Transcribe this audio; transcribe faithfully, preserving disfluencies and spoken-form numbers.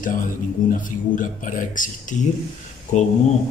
De ninguna figura para existir, como.